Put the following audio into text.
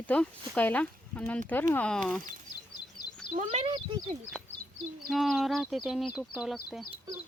तो सुकायला आणि नंतर मम्मी राहते खाली. हां, राहते ते नीट उपटावं लागते.